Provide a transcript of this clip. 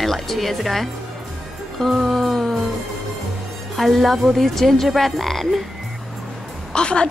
Like 2 years ago. Oh, I love all these gingerbread men. Oh, for that